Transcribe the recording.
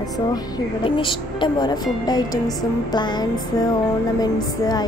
So ഇവിടെ പിന്നെ ഇഷ്ടം പോലെ ഫുഡ് ഐറ്റംസും പ്ലാന്റ്സ്, ഓർണമെൻറ്റ്സ്.